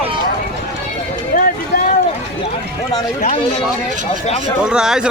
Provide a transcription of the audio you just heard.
சொல்கிறேன்.